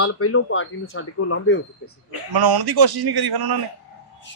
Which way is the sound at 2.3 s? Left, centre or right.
Right.